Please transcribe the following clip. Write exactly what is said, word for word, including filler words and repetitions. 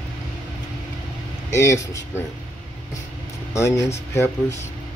And some shrimp. Onions, peppers.